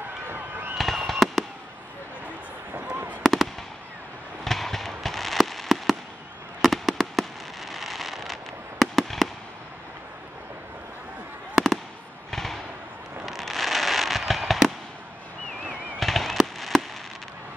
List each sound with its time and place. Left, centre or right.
0.3 s fireworks: right
0.9 s fireworks: centre
3.2 s fireworks: centre
4.5 s fireworks: centre
11.5 s fireworks: centre